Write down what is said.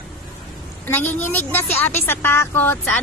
Nanginginig na si ate sa takot. Sa